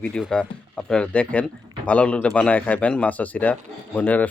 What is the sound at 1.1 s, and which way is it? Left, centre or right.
Speech, left.